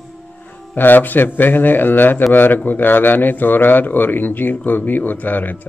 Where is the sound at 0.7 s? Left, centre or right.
Left.